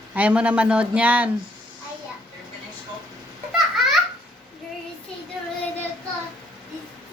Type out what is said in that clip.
Ayaw mo na manood niyan. Aya. Ito ah!